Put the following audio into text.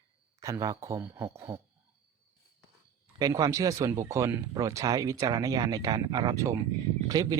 ธันวาคม 66 เป็นความเชื่อส่วนบุคคล โปรดใช้วิจารณญาณในการรับชม คลิปวิดี